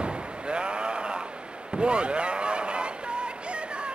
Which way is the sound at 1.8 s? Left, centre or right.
Right.